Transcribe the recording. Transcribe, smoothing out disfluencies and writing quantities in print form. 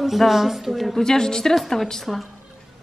Да. У тебя же 14 числа.